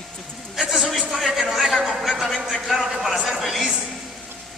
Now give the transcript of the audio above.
Esta es una historia que nos deja completamente claro que para ser feliz